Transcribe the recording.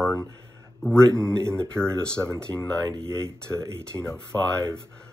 Written in the period of 1798 to 1805.